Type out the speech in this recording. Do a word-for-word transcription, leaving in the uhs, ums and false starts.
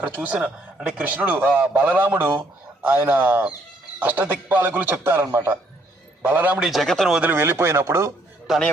చూసిన అంటే కృష్ణుడు, ఆ బలరాముడు ఆయన అష్టదిక్పాలకులు చెప్తారనమాట. బలరాముడు ఈ జగత్తును వదిలి వెళ్ళిపోయినప్పుడు తన.